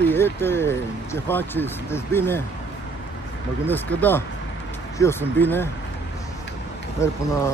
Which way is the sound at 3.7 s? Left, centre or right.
Centre.